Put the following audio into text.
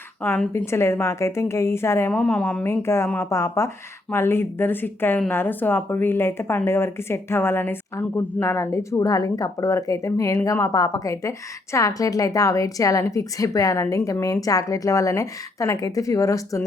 అనిపించలేదు మాకైతే. ఇంకా ఈసారి ఏమో మా మమ్మీ ఇంకా మా పాప మళ్ళీ ఇద్దరు సిక్ అయి ఉన్నారు. సో అప్పుడు వీళ్ళైతే పండుగ వరకు సెట్ అవ్వాలని అనుకుంటున్నానండి. చూడాలి ఇంకా అప్పటి వరకు అయితే. మెయిన్గా మా పాపకైతే చాక్లెట్లు అయితే అవాయిడ్ చేయాలని ఫిక్స్ అయిపోయానండి. ఇంకా మెయిన్ చాక్లెట్ల వల్లనే తనకైతే ఫీవర్ వస్తుంది.